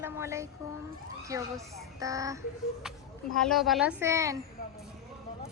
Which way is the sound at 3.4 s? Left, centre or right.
Centre.